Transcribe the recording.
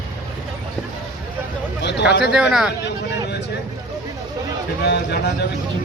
কাছে যেও না। ওখানে রয়েছে, সেটা জানা যাবে কিছু।